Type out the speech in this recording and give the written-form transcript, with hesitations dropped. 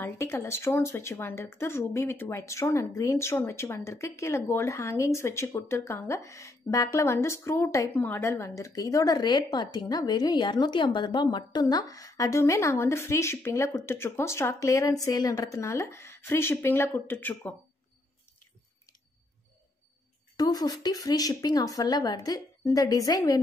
Multi colour stones வச்சு வந்திருக்குது. Ruby with white stone and green stone வச்சு வந்திருக்கு. கீழே கோல்டு ஹேங்கிங்ஸ் வச்சு கொடுத்துருக்காங்க. பேக்கில் வந்து screw type model வந்திருக்கு. இதோட ரேட் பார்த்தீங்கன்னா வெறும் 250 ரூபாய் மட்டும்தான். அதுவுமே நாங்கள் வந்து ஃப்ரீ ஷிப்பிங்கில் கொடுத்துட்ருக்கோம். ஸ்டாக் கிளியரன்ஸ் சேலுன்றதுனால ஃப்ரீ ஷிப்பிங்கில் கொடுத்துட்ருக்கோம். 250 ஃப்ரீ ஷிப்பிங் ஆஃபரில் வருது. இந்த டிசைன் வேணும்.